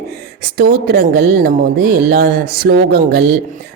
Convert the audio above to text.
ஸ்தோத்திரங்கள், நம்ம வந்து எல்லா ஸ்லோகங்கள்,